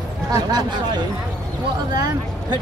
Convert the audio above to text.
What I'm saying? What are them?